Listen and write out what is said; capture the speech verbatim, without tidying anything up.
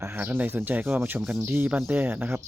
อ่าหากท่านใดสนใจก็มาชมกันที่บ้านแต้นะครับ